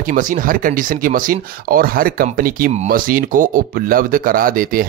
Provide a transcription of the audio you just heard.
की मशीन, हर कंडीशन की मशीन और हर कंपनी की मशीन को उपलब्ध करा देते हैं।